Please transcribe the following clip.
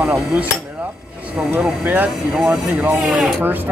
Want to loosen it up just a little bit. You don't want to take it all the way the first